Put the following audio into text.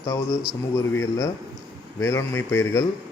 10வது சமூக அறிவியலில் வேளாண்மை பயிர்கள்.